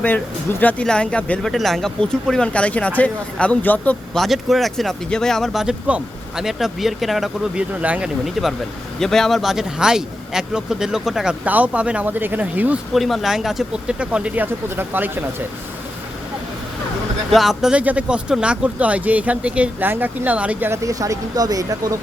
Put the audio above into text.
গুজরাটি লেহেঙ্গা, ভেলভেটের লেহেঙ্গা, প্রচুর পরিমাণ কালেকশন আছে। এবং যত বাজেট করে রাখছেন আপনি, যে ভাই আমার বাজেট কম, আমি একটা বিয়ের কেনাকাটা করবো, বিয়ের জন্য লেহেঙ্গা নেবো, নিতে পারবেন। যে ভাই আমার বাজেট হাই, 1 লক্ষ 1.5 লক্ষ টাকা, তাও পাবেন। আমাদের এখানে হিউজ পরিমাণ লেহেঙ্গা আছে, প্রত্যেকটা কোয়ান্টিটি আছে, প্রত্যেকটা কালেকশন আছে। তো আপনাদের যাতে কষ্ট না করতে হয় যে এখান থেকে লেহেঙ্গা কিনলাম, আরেক জায়গা থেকে শাড়ি কিনতে হবে, এটা কোনো।